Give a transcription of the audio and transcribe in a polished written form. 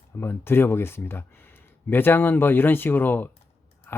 한번 드려보겠습니다. 매장은 뭐 이런 식으로.